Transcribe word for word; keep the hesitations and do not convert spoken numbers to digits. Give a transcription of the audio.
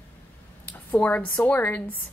Four of Swords.